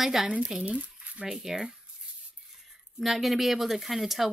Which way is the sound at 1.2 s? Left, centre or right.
Centre.